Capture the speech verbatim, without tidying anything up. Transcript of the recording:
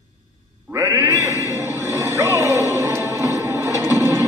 Ready? Go!